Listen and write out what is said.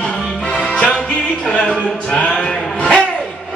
Chunky Clementine. Hey!